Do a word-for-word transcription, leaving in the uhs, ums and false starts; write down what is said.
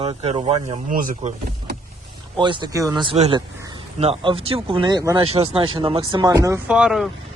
Керування музикою. Ось такий у нас вигляд на автівку. Вона ще оснащена максимальною фарою.